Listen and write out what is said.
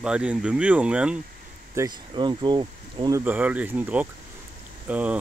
Bei den Bemühungen, dich irgendwo ohne behördlichen Druck.